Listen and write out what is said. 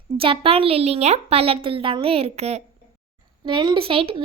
ஜப்பானில் இல்லைங்க, பல்லடத்தில் தாங்க இருக்குது. ரெண்டு சைட்.